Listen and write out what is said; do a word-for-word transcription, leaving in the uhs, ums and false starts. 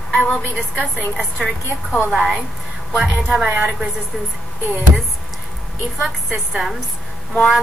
I will be discussing Escherichia coli, what antibiotic resistance is, efflux systems, more on